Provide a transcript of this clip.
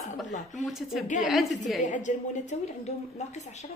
المتتبعات ديالي. المتتبعات ديال منى تأويل عندهم ناقص 10.